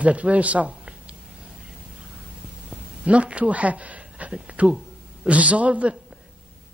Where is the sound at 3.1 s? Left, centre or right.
Right.